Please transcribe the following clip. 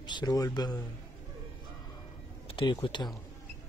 سروال بالتريكو تاعو.